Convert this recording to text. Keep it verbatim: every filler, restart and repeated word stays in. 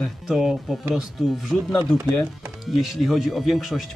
To po prostu wrzód na dupie, jeśli chodzi o większość.